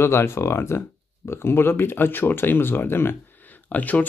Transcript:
Da alfa vardı. Bakın burada bir açıortayımız var değil mi? Açıortay.